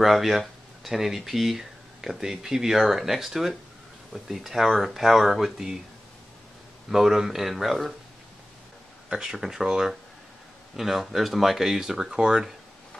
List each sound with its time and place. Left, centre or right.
0.0 s speech: centre
6.9 s speech: centre
9.1 s speech: centre
12.2 s speech: centre